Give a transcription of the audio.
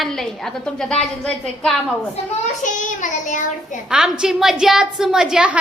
आणलंय. आता तुमच्या दाजीला जायचंय कामावर. समोसे मला लय आवडतात. आमची मजाच मजा.